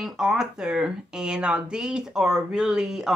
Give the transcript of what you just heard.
Author, and these are really